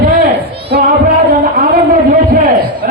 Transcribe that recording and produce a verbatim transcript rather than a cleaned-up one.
છે તો આપણે આજ આનંદનો દિવસ છે.